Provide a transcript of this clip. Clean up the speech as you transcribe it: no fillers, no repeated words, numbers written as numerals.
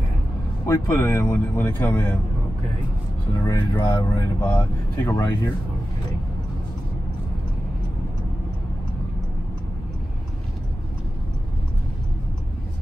We put it in when they come in. Okay. So they're ready to drive, ready to buy. Take a right here. Okay.